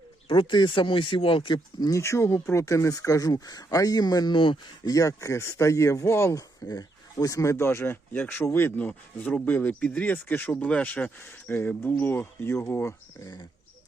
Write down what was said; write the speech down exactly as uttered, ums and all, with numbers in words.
Проти самої сівалки нічого проти не скажу, а іменно як стає вал. е, Ось ми даже, якщо видно, зробили підрізки, щоб легше е, було його е,